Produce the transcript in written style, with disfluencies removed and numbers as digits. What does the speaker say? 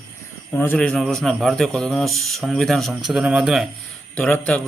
39 নম্বর প্রশ্ন, ভারতীয় কততম সংবিধান সংশোধনের মাধ্যমে ধনাত্মক